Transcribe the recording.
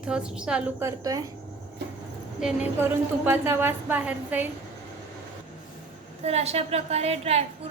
Exhaust चालू करतोय, जेणेकरून तुपाचा वास बाहेर जाईल. तर अशा प्रकारे ड्रायफ्रूट.